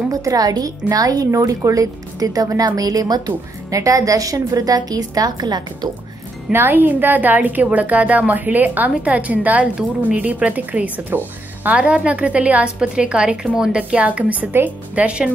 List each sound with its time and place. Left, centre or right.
0.1 s a woman's voice: right
6.5 s a woman's voice: right